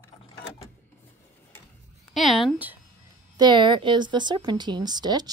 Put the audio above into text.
And there is the serpentine stitch.